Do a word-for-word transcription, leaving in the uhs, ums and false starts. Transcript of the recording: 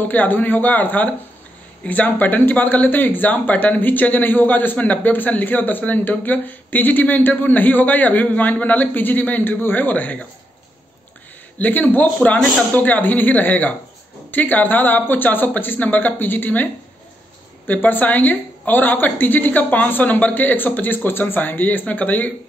के अधीन होगा। अर्थात एग्जाम पैटर्न की बात कर लेते हैं, एग्जाम पैटर्न भी चेंज नहीं होगा, जिसमें नब्बे परसेंट लिखित और दस परसेंट इंटरव्यू। टीजीटी में इंटरव्यू नहीं होगा, ये अभी भी माइंड बना ले, पीजीटी में इंटरव्यू है वो रहेगा, लेकिन वो पुराने शर्तों के अधीन ही रहेगा। ठीक है, अर्थात आपको चार सौ पच्चीस नंबर का पीजीटी में पेपर्स आएंगे और आपका टीजीटी का पाँच सौ नंबर के एक सौ पच्चीस क्वेश्चंस आएंगे। ये इसमें कतई।